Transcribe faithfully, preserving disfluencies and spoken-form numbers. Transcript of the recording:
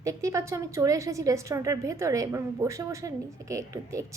দেখতেই পাচ্ছ আমি চলে এসেছি রেস্টুরেন্টের ভেতরে এবং বসে বসে নিজেকে একটু দেখছি।